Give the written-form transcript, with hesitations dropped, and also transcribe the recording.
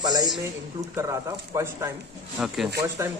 पलाई में इंक्लूड कर रहा था first time. Okay. First time.